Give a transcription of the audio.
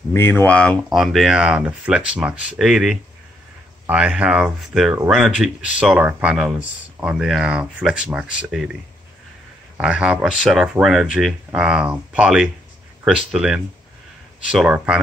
Meanwhile, on the FlexMax 80, I have the Renogy solar panels on the FlexMax 80. I have a set of Renogy polycrystalline solar panels.